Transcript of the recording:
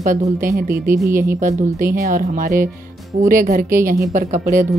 पर धुलते हैं, दीदी भी यहीं पर धुलती हैं और हमारे पूरे घर के यहीं पर कपड़े।